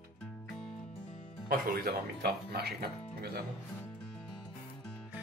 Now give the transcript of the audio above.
Hasonló íze van, mint a másiknak igazából.